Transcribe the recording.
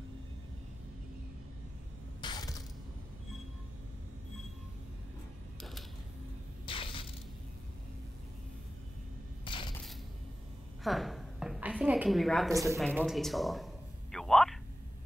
Huh. I think I can reroute this with my multi-tool. Your what?